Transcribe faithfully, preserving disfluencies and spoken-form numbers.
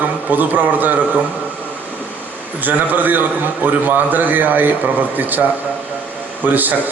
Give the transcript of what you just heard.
പൊതുപ്രവർത്തകർക്കും ജനപ്രതിനിധികൾക്കും ഒരു മാതൃകയായി പ്രവർത്തിച്ച ഒരു ശക്തി.